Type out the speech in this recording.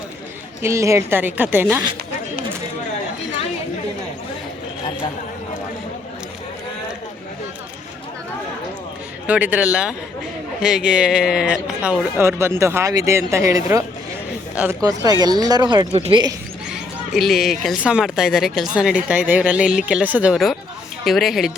ಇಲ್ಲಿ ಹೇಳ್ತಾರೆ ಈ ಕಥೆನ. ನೋಡಿದ್ರಲ್ಲ ಹೇಗೆ ಅವ್ರು ಬಂದು ಹಾವಿದೆ ಅಂತ ಹೇಳಿದರು. ಅದಕ್ಕೋಸ್ಕರ ಎಲ್ಲರೂ ಹೊರಟ್ಬಿಟ್ವಿ. ಇಲ್ಲಿ ಕೆಲಸ ಮಾಡ್ತಾ ಇದ್ದಾರೆ, ಕೆಲಸ ನಡೀತಾ ಇದೆ. ಇವರೆಲ್ಲ ಇಲ್ಲಿ ಕೆಲಸದವರು, ಇವರೇ ಹೇಳಿದ್ದು.